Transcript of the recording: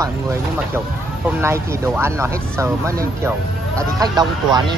Mọi người, nhưng mà kiểu hôm nay thì đồ ăn nó hết sớm á, nên kiểu tại vì khách đông quá nên.